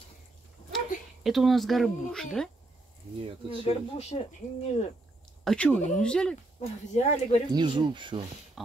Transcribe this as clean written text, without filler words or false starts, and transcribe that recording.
Это у нас горбуша, да? Нет, это горбуша ниже. А чего вы не взяли? Взяли, говорю. Внизу все.